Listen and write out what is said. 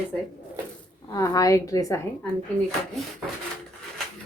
आहे. हा एक ड्रेस आहे, आणखीन एक आहे.